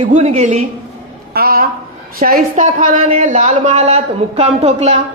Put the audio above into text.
निघून गेली? आ. शाहिस्ता खानाने लाल महालात मुक्काम ठोकला.